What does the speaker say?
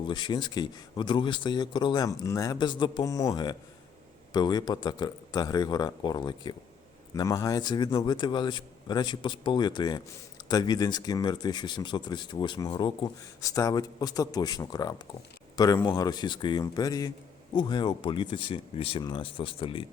Лещинський вдруге стає королем не без допомоги Пилипа та Григора Орликів. Намагається відновити велич Речі Посполитої, та Віденський мир 1738 року ставить остаточну крапку. Перемога Російської імперії у геополітиці XVIII століття.